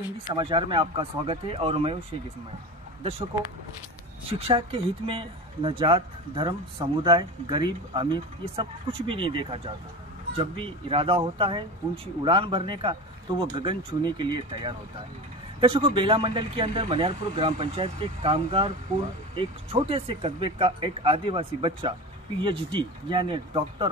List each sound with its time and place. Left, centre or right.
0.3 s speech: right
3.0 s speech: right
4.3 s speech: right